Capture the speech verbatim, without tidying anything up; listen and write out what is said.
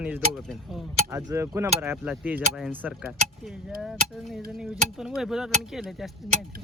दोघं पण. हो. आज कुणाबर आहे आपला तेजाबाई आणि सरकार? त्याच्याचं नियोजन नियोजन पण वैभव दादांनी केलं, त्याच माहिती.